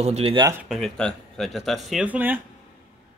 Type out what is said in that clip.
Vou desligar, para ver que já tá aceso, né?